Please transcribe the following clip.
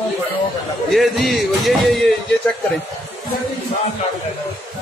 ये जी ये चेक करें।